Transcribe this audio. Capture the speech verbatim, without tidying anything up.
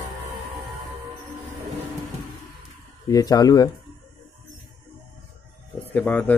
ये चालू है। उसके बाद।